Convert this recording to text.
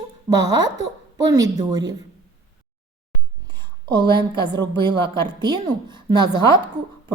Багато помідорів. Оленка зробила картину на згадку.